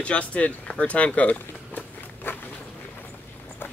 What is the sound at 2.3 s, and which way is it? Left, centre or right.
Walk, left.